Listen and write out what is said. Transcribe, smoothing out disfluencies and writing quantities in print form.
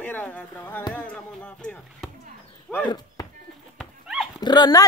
Ir a trabajar allá, Ramón, no aflija. Ronaldo.